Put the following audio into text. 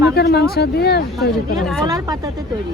শামুকের মাংস দিয়ে তৈরি করা হয়েছে। কলার পাতাতে তৈরি।